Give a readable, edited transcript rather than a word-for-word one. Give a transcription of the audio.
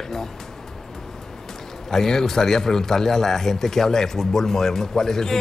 A mí me gustaría preguntarle a la gente que habla de fútbol moderno cuál es el fútbol.